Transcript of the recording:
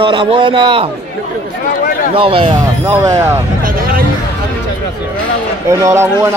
Enhorabuena. No veas, no veas. Enhorabuena.